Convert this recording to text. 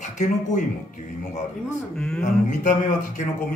タケノコ芋っていう芋があるんです。見た目はタケノコ。